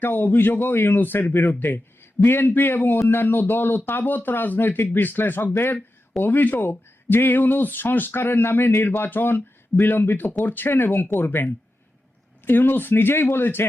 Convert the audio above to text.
অভিযোগও ইউনূসের বিরুদ্ধে। বিএনপি এবং অন্যান্য দল ও তাবৎ রাজনৈতিক বিশ্লেষকদের অভিযোগ যে ইউনূস সংস্কারের নামে নির্বাচন বিলম্বিত করছেন এবং করবেন। ইউনূস নিজেই বলেছেন।